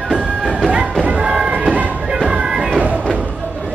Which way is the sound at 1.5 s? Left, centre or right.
Right.